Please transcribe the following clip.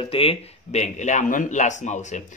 તે બેંક, એટલે આમનો લાસ્ટમાં આવશે.